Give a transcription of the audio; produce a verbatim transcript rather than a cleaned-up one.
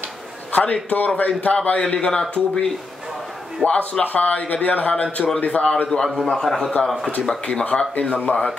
Khani toro fa in taba yeli gana tubi wa aslaha igadi al halan cirondi fa aridu anhuma khana khakara kutibaki maha inna allaha.